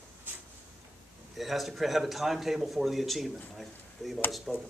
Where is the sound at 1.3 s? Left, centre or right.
Centre.